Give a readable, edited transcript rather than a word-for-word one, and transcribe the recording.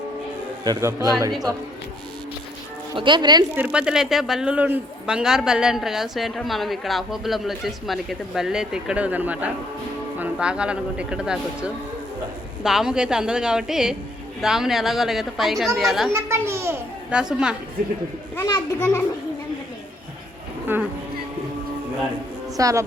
పెట్టుకో పిల్లల. Okay friends, తిరుపతిలో అయితే బల్లులు బంగారు బల్లి అంటారు కదా. సో ఏంటంటే మనం ఇక్కడ అహోబిలంలో వచ్చేసి మనకైతే బల్లి అయితే ఇక్కడే ఉందన్నమాట. మనం తాకాలనుకుంటే ఇక్కడ తాకొచ్చు. దాముకైతే అందదు కాబట్టి దాముని ఎలాగోలాగైతే పైకి అందియాలా. దాసుమ్మా. సో అలా.